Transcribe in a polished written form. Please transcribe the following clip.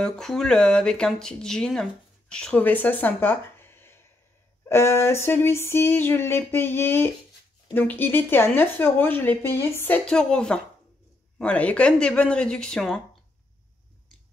Cool, avec un petit jean. Je trouvais ça sympa. Celui-ci, je l'ai payé... Donc, il était à 9 €, je l'ai payé 7,20 €. Voilà, il y a quand même des bonnes réductions, hein.